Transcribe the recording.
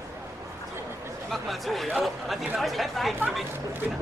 Ich mach mal so, ja? Hat jemand ein Treppchen für mich? Ich bin